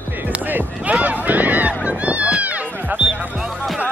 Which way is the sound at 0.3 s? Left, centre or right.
Right.